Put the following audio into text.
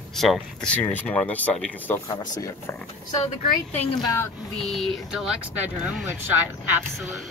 So the scenery's more on this side. You can still kind of see it from. So the great thing about the deluxe bedroom, which I absolutely